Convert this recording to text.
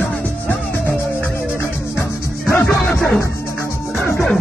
Let's go, let's go. Let's go.